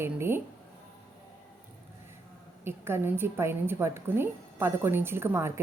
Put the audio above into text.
ఇక్కడ నుంచి పైనుంచి పట్టుకుని 11 ఇంచులకి మార్కెట్.